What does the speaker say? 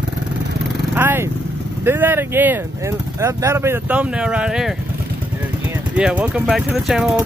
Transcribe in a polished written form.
Hey, do that again, and that'll be the thumbnail right here. Do it again. Yeah, welcome back to the channel, old.